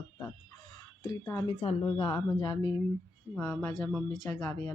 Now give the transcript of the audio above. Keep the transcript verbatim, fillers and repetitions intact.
बघतात. तर इथं आम्ही चाललो गा म्हणजे आम्ही माझ्या मम्मीच्या गावी.